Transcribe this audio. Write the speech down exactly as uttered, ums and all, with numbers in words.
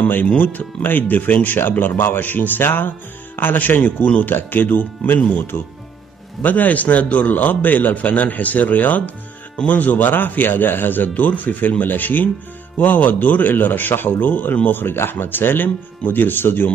لما يموت ما يدفنش قبل أربعة وعشرين ساعة علشان يكونوا تأكدوا من موته. بدأ إسناد دور الأب إلى الفنان حسين رياض منذ برع في أداء هذا الدور في فيلم لاشين، وهو الدور اللي رشحه له المخرج أحمد سالم مدير استوديو.